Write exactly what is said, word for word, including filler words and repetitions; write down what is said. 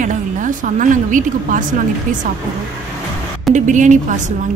இடம் இல்லை. ஸோ அதனால் நாங்கள் வீட்டுக்கு பார்சல் வாங்கிட்டு போய் சாப்பிடுவோம். ரெண்டு பிரியாணி பார்சல் வாங்கி.